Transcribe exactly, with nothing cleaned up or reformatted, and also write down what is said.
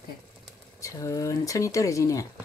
네. 천천히 떨어지네.